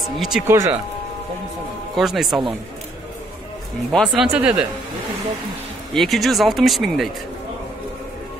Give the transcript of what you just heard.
Ичи кожа. Кожаный салон. Баасы канча деди? 260 000 дейт.